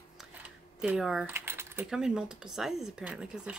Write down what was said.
They come in multiple sizes apparently because they're